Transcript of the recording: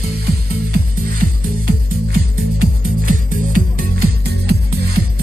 (no speech)